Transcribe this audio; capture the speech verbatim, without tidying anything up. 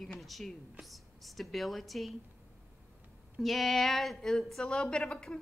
You're gonna choose stability. Yeah, it's a little bit of a